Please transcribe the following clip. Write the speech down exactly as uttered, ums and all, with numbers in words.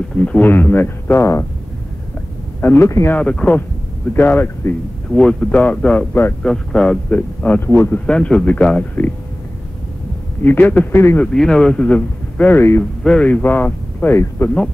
System towards mm. the next star. And looking out across the galaxy towards the dark, dark black dust clouds that are towards the center of the galaxy, you get the feeling that the universe is a very, very vast place, but not